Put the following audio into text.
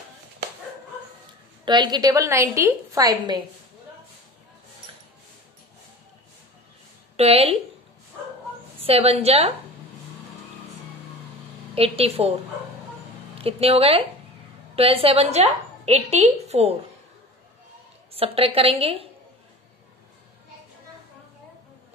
12 की टेबल 95 में, 12 7 जा 84, कितने हो गए? 12 7 जा 84। सब्ट्रैक्ट करेंगे।